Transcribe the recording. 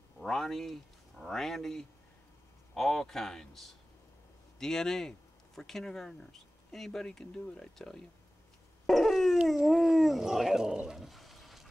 Ronnie, Randy, all kinds. DNA for kindergartners. Anybody can do it, I tell you.